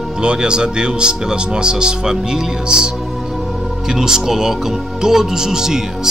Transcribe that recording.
Glórias a Deus pelas nossas famílias que nos colocam todos os dias.